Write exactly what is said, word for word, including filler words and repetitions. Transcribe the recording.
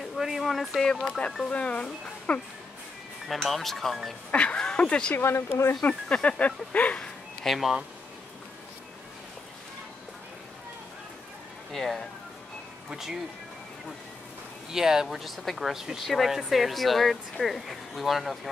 What do you want to say about that balloon? My mom's calling. Does she want a balloon? Hey, Mom. Yeah. Would you... Would, yeah, we're just at the grocery store. Would she like to say a few a, words for... We want to know if you